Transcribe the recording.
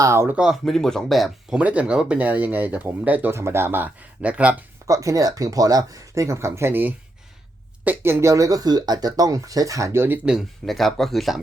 ล่าแล้วก็มีรีโมท2แบบ ผมไม่ได้จำกันว่าเป็นยังไงยังไง แต่ผมได้ตัวธรรมดามานะครับ ก็แค่นี้แหละเพียงพอแล้วเล่นขำๆแค่นี้ ติอย่างเดียวเลยก็คืออาจจะต้องใช้ฐานเยอะนิดนึงนะครับ ก็คือ 3